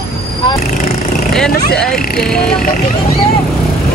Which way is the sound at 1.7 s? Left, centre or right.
Centre.